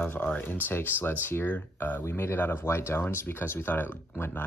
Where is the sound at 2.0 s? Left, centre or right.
Left.